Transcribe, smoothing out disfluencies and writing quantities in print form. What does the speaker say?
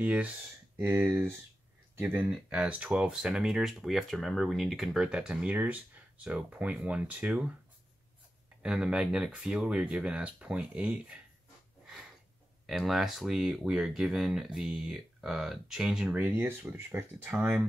Radius is given as 12 centimeters, but we have to remember we need to convert that to meters, so 0.12. And then the magnetic field we are given as 0.8. And lastly, we are given the change in radius with respect to time.